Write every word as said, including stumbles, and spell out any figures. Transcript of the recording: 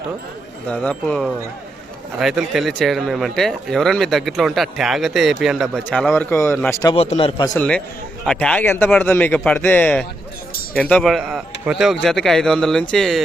దాదాపు రైతులకు తెలియచేయడం ఏమంటే, ఎవరైనా మీ దగ్గరలో ఉంటే ఆ ట్యాగ్ అయితే వేపియండి అబ్బా. చాలా వరకు నష్టపోతున్నారు పసుల్ని. ఆ ట్యాగ్ ఎంత పడుతుంది మీకు? పడితే ఎంత ప- పోతే ఒక జతకి ఐదు వందల నుంచి.